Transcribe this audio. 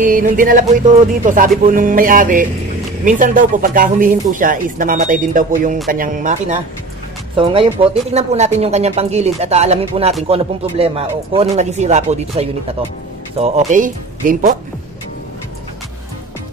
Nung dinala po ito dito, sabi po nung may-ari, minsan daw po pagka humihinto siya is namamatay din daw po yung kanyang makina. So ngayon po, titignan po natin yung kanyang panggilid at aalamin po natin kung ano pong problema o kung anong naging sira po dito sa unit na to. So okay, game po.